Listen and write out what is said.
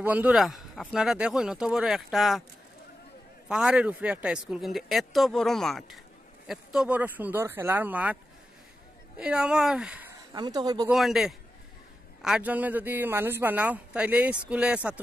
বন্ধুরা, আপনারা দেখইন, অত বড় একটা পাহাড়ের উপরে একটা স্কুল, কিন্তু এত বড় মাঠ, এত বড় সুন্দর খেলার মাঠ। এই আমার, আমি তো কই ভগবানরে, আর জন্মে যদি মানুষ বানাও, তাইলে এই স্কুলে ছাত্র।